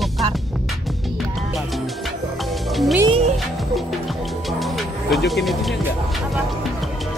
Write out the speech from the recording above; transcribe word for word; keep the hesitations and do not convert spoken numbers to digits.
Go-kart. Iya. Me. Tunjukin itunya enggak? Apa?